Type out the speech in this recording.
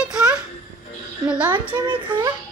คะ หนูร้อนใช่ไหมคะ?